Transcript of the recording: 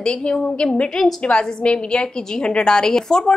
देख रही हूँ कि mid range devices में मीडियाटेक की G100 आ रही है। 4.